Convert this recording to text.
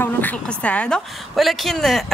نحاولوا نخلقوا السعادة، ولكن.